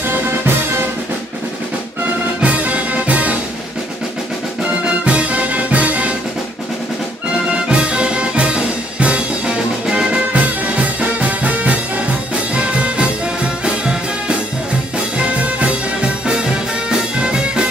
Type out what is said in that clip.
(no speech)